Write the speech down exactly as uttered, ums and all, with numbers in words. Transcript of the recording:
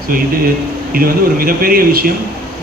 So இது இது வந்து ஒரு மிகப்பெரிய விஷயம்.